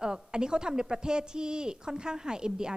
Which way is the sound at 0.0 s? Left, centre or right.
Centre.